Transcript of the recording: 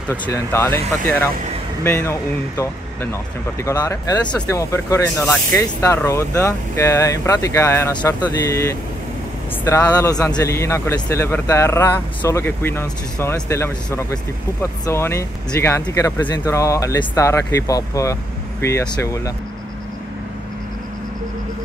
Occidentale, infatti era meno unto del nostro in particolare. E adesso stiamo percorrendo la K-Star Road, che in pratica è una sorta di strada losangelina con le stelle per terra, solo che qui non ci sono le stelle ma ci sono questi pupazzoni giganti che rappresentano le star K-pop qui a Seoul.